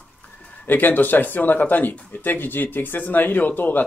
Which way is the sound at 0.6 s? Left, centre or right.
Left.